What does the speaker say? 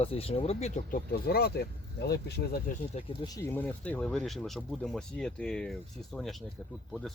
Класичний обробіток, тобто зорати, але пішли затяжні такі дощі, і ми не встигли, вирішили, що будемо сіяти всі соняшники тут по.